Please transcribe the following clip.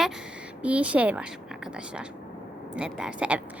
Bir şey var arkadaşlar. Ne derse evet.